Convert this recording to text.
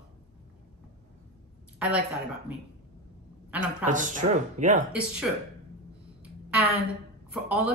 I like that about me. And I'm proud of that. It's true. Yeah. It's true. And for all of